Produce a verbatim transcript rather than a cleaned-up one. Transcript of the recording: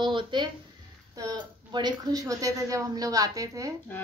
होते तो बड़े खुश होते थे जब हम लोग आते थे।